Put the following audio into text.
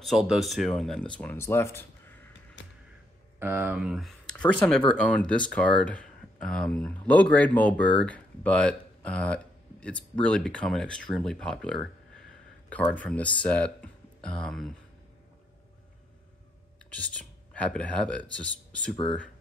Sold those two, and then this one is left. First time I ever owned this card. Low grade Mohlberg, but it's really become an extremely popular card from this set. Just happy to have it. It's just super,